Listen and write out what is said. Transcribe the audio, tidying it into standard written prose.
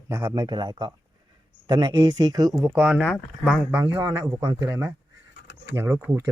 นะครับ ไม่เป็นไรก็ ตำแหน่ง AEC คืออุปกรณ์นะ บางยี่ห้อนะ อุปกรณ์คืออะไรไหม อย่างรถครูจะ